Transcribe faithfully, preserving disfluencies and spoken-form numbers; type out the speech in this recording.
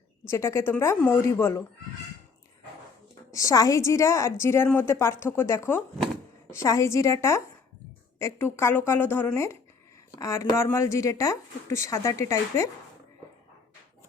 যেটাকে তোমরা মৌরি বলো। শাহি জিরা আর জিরার মধ্যে পার্থক্য দেখো, শাহি জিরাটা একটু কালো কালো ধরনের আর নর্মাল জিরেটা একটু সাদাটে টাইপের।